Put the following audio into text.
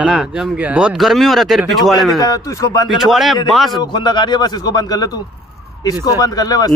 है ना, जम गया। बहुत गर्मी हो रहा है तेरे पिछवाड़े में। तू इसको बंद कर ले, पिछवाड़े में बांस खुंदक आ रही है, बस इसको बंद कर ले तू, इसको बंद कर ले बस।